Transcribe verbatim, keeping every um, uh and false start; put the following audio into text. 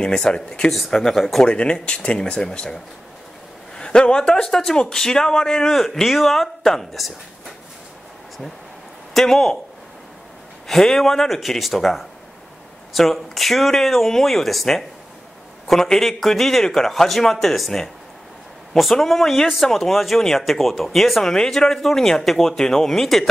に召されて、きゅうじゅう、なんか高齢でね、天に召されましたが、だから私たちも嫌われる理由はあったんですよ。ですね。でも平和なるキリストがその急霊の思いをですね、このエリック・ディデルから始まってですね、もうそのままイエス様と同じようにやっていこうと、イエス様の命じられた通りにやっていこうっていうのを見てた。